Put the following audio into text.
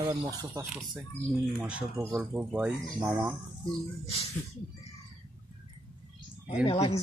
আবার মৎস্য চাষ করছে। মৎস্য প্রকল্প বাই মামা।